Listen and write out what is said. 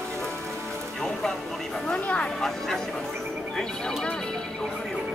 4番乗り場から発車します。電車は6両。